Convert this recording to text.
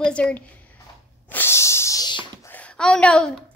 Blizzard. Oh no.